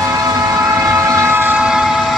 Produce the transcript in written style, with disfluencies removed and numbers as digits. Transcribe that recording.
(no speech)